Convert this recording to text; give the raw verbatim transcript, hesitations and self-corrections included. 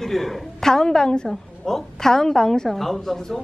다음 방송. 어? 다음 방송. 다음 방송?